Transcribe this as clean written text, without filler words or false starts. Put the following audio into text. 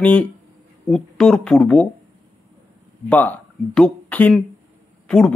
আপনি উত্তর পূর্ব বা দক্ষিণ পূর্ব।